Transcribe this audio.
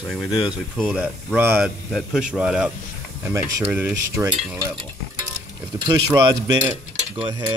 Thing we do is we pull that rod, that push rod out, and make sure that it's straight and level. If the push rod's bent, go ahead.